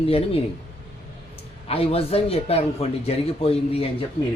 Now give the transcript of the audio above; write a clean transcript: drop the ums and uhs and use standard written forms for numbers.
అని meaning. I was అని చెప్పారనుకోండి, జరిగిపోయింది అని చెప్పి మీనింగ్.